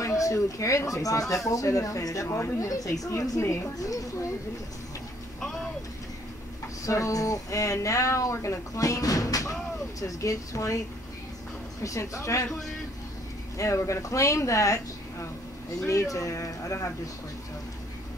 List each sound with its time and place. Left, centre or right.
0.0 s a woman's voice: left
6.9 s speech: left
11.8 s speech: left
13.6 s speech: left